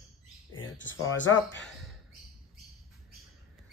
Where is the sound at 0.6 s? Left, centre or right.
Left.